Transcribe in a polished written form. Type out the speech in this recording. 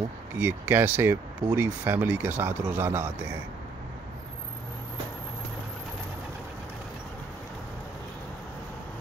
कि ये कैसे पूरी फैमिली के साथ रोज़ाना आते हैं।